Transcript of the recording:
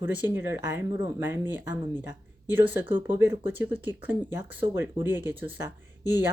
부르신 이를 알므로 말미암음이라. 이로써 그 보배롭고 지극히 큰 약속을 우리에게 주사 이.